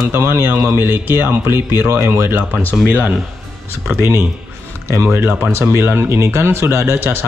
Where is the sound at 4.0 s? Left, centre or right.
Right.